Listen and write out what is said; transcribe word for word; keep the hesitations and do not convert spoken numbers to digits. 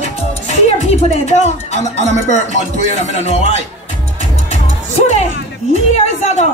See your people there, though. And, and I'm a birth month too, you know, I don't know why. Today, years ago.